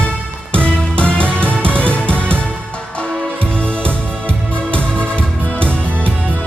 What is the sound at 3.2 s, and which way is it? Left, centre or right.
Music, left.